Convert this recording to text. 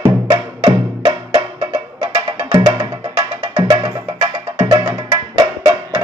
(no speech)